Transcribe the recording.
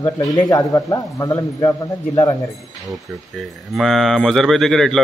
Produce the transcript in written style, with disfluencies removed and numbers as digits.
Adibhatla village, Adibhatla మండలం, ఇబ్రాహీంపట్నం, జిల్లా Rangareddy. Okay okay. మా మజర్ భాయ్ దగ్గర ఎట్లా?